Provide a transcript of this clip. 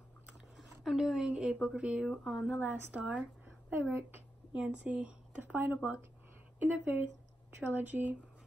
I'm doing a book review on The Last Star by Rick Yancey, the final book in the Faith trilogy.